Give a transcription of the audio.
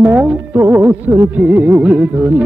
목도 슬피 울던.